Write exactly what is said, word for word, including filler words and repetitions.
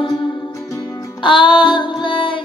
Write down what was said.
Ağlay.